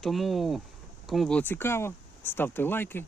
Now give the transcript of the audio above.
Тому, кому було цікаво, ставте лайки.